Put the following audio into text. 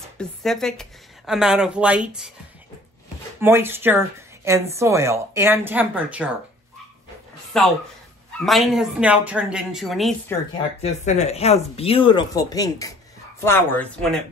Specific amount of light, moisture, and soil, and temperature. So mine has now turned into an Easter cactus, and it has beautiful pink flowers when it